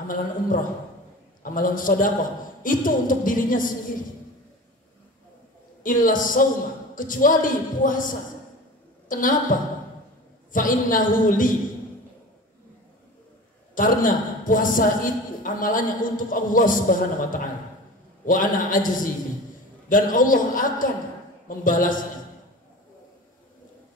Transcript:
Amalan umrah, amalan sedekah, itu untuk dirinya sendiri. Illa sauma, kecuali puasa. Kenapa? Fa innahu li. Karena puasa itu amalannya untuk Allah Subhanahu wa taala. Wa ana ajzi bi. Dan Allah akan membalasnya.